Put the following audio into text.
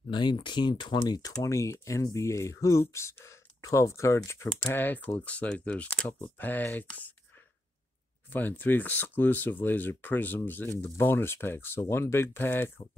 19-20-20 NBA Hoops. 12 cards per pack. Looks like there's a couple of packs. Find 3 exclusive laser prizms in the bonus pack. So one big pack,